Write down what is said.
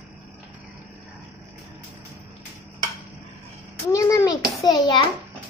ഇനി ഒന്ന് മിക്സ് ചെയ്യാം.